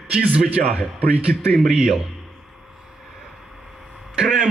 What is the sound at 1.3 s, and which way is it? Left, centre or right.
Speech, centre.